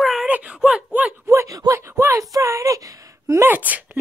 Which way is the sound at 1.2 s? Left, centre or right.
Right.